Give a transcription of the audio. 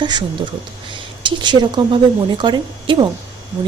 সুন্দর হতো। ঠিক সেরকমভাবে মনে করেন এবং মনে।